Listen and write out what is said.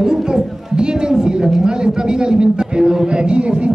Productos vienen si el animal está bien alimentado, pero también existe.